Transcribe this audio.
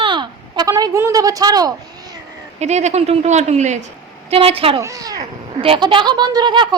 এখন আমি গুনু দেবো, ছাড়ো। এদিকে দেখুন টুংটুঙা টুংলেছে, তুমি আমায় ছাড়ো। দেখো দেখো বন্ধুরা দেখো।